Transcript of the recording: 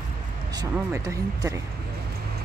Schauen wir mal dahinter.